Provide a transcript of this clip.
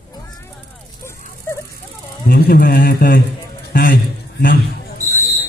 Điểm cho VA2T 2-5.